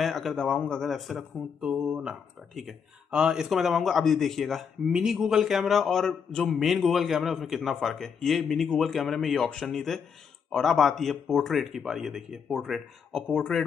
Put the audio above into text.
मैं अगर दबाऊंगा, अगर ऐसे रखूं तो ना, ठीक है, इसको मैं दबाऊंगा। अभी देखिएगा mini Google camera और जो main Google camera है उसमें कितना फ़र्क है। ये मिनी गूगल कैमरे में ये ऑप्शन नहीं थे। और अब आती है पोर्ट्रेट की बारी। ये देखिए पोर्ट्रेट, और पोर्ट्रेट।